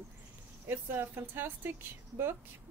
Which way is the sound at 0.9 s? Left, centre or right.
Right.